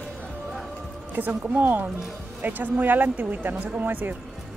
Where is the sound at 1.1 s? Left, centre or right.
Right.